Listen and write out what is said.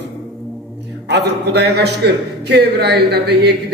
Азыр, кудайга шүгүр, кээ бир айылдарда эки.